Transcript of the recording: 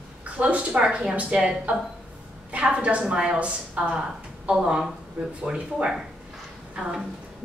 Close to Barkhamsted, a half a dozen miles along Route 44.